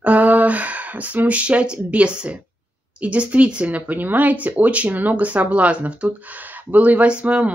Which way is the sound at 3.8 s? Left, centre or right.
Right.